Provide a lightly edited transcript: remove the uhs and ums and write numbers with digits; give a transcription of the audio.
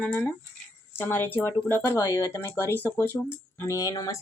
નાના. તમારે જેવા ટુકડા કરવા હોય એવા તમે કરી શકો છો. અને એનો મસાલો.